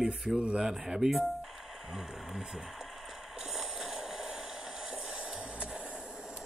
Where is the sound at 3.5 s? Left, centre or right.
Centre; by 5.8 s right.